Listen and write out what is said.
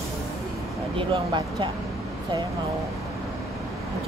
Di ruang baca saya mau.